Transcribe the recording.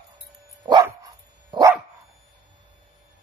(no speech)